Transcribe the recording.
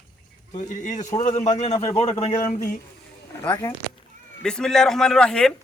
তো এই যে ছোটটা যেন বাংলা আপনার বড় একটা বাংলা মধ্যে রাখেন। বিসমিল্লাহির রহমানির রহিম।